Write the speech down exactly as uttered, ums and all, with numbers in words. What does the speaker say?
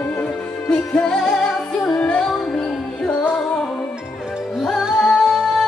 Because you love me, oh, oh.